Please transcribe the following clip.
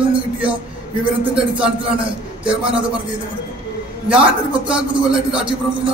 നിന്ന് കിട്ടിയ വിവരത്തിന്റെ അടിസ്ഥാനത്തിലാണ് ചെയർമാൻ അത് പറഞ്ഞതെന്ന് പറഞ്ഞു. ഞാൻ ഒരു 10-40 കൊല്ലമായിട്ട് രാഷ്ട്രീയ പ്രവർത്തനം.